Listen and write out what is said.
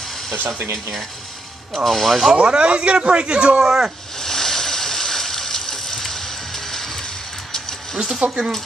There's something in here. Oh, why is the water? He's gonna break the door! Where's the fucking...